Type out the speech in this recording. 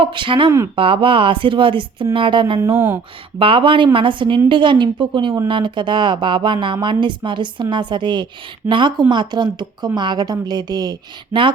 క్షణం బాబా ఆశీర్వాదిస్తున్నాడా నన్ను? బాబాని మనసు నిండుగా నింపుకొని ఉన్నాను కదా, బాబా నామాన్ని స్మరిస్తున్నా సరే నాకు మాత్రం దుఃఖం ఆగడం లేదే. నాకు.